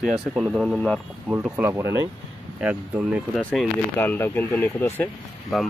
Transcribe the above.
আছে, কোনো ধরনের নাট বল্টু খোলা পড়ে নাই, একদম নিখুঁত আছে। ইঞ্জিন কানটাও কিন্তু নিখুঁত আছে। বাম।